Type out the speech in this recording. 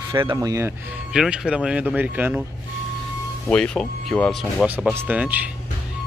Café da manhã. Geralmente café da manhã é do americano waffle, que o Alisson gosta bastante.